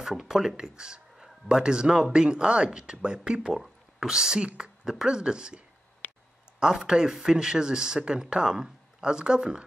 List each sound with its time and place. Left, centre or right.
0.0 s speech: centre
6.6 s speech: centre